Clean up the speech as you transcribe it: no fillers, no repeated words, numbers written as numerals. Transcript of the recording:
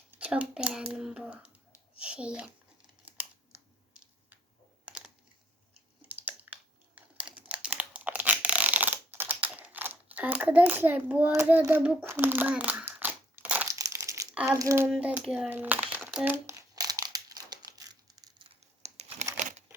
Çok beğendim bu şeyi. Arkadaşlar bu arada bu kumbara. Aldığımda görmüştüm.